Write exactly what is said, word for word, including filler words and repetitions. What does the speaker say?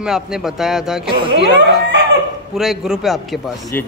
में आपने बताया था कि पतीरा का पूरा एक ग्रुप है आपके पास। जी।